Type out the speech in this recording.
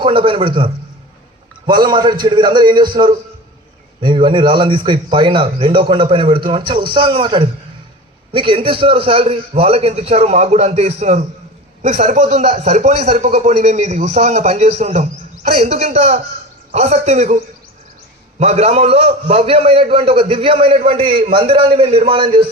కొండ పైన పెడుతున్నారు. వాళ్ళు మాట్లాడించండి, మీరు అందరూ ఏం చేస్తున్నారు? మేము ఇవన్నీ రాళ్ళని తీసుకొని పైన రెండో కొండ పైన పెడుతున్నాం అని చాలా ఉత్సాహంగా మాట్లాడారు. మీకు ఎంత ఇస్తున్నారు శాలరీ? వాళ్ళకి ఎంత ఇచ్చారో మాకు కూడా అంతే ఇస్తున్నారు. మీకు సరిపోతుందా? సరిపోని సరిపోకపోని మేము ఇది ఉత్సాహంగా పనిచేస్తుంటాం. అరే ఎందుకు ఇంత ఆసక్తి మీకు? మా గ్రామంలో భవ్యమైనటువంటి ఒక దివ్యమైనటువంటి మందిరాన్ని మేము నిర్మాణం చేస్తున్నాం.